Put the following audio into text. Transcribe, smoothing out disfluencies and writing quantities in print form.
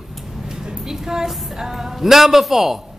Because Number four.